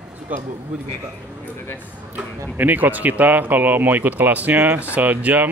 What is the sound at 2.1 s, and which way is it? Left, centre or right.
Speech, right.